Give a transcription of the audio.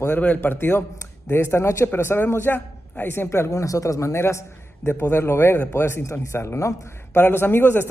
Poder ver el partido de esta noche, pero sabemos ya, hay siempre algunas otras maneras de poderlo ver, de poder sintonizarlo, ¿no? Para los amigos de